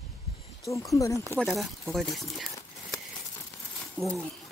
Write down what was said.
조금 큰 거는 뽑아다가 먹어야 되겠습니다. 오.